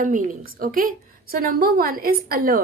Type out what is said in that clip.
Meanings. Okay, so number one is alert.